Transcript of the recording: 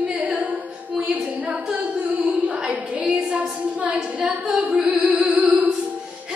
Mill, weaved and at the loom, I gaze absent-minded at the roof.